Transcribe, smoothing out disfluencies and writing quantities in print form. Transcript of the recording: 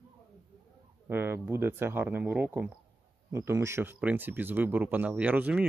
Буде це гарним уроком. Ну, тому що, в принципі, з вибору панелей. Я розумію,